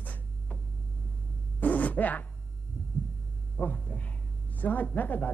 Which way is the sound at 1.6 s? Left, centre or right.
Left.